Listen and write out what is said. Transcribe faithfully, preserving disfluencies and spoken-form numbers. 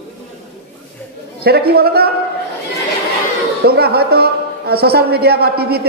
সেটা কি বলো তো? তোমরা হয়তো সোশ্যাল মিডিয়া বা টিভিতে।